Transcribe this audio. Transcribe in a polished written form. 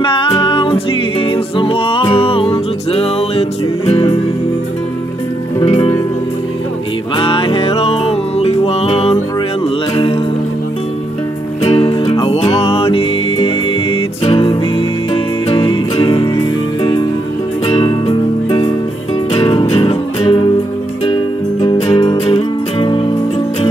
Mountain, someone to tell it to. If I had only one friend left, I want it to be you.